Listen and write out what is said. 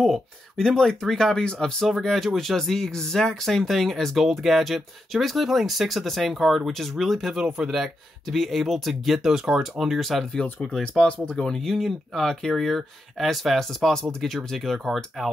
Cool. We then play 3 copies of Silver Gadget, which does the exact same thing as Gold Gadget. So you're basically playing 6 of the same card, which is really pivotal for the deck to be able to get those cards onto your side of the field as quickly as possible, to go into Union Carrier as fast as possible to get your particular cards out.